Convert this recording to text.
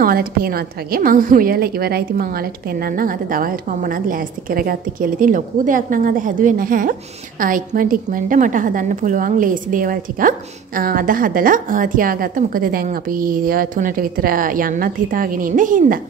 ඔයාලට පේනවත් වගේ මං උයලා ඉවරයි. ඉතින් මං ඔයාලට පෙන්නන්නම් අද දවල්ට මං මොනවද ලෑස්ති කරගත්තේ කියලා. ඉතින් ලොකු දෙයක් නම් අද හැදුවේ නැහැ. ඉක්මනට ඉක්මනට මට හදන්න පුළුවන් ලේසි දේවල් ටිකක් අද හදලා තියාගත්තා. මොකද දැන් අපි 3ට විතර යන්නත් හිතාගෙන ඉන්න හින්දා.